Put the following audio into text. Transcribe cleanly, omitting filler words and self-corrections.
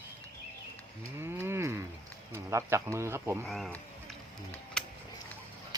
รับจากมือครับผม อ้าว